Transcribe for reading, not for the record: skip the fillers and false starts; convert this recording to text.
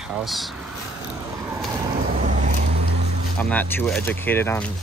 House. I'm not too educated on